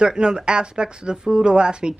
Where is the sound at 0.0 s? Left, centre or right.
Right.